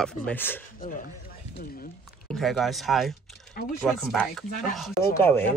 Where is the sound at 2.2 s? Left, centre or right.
Centre.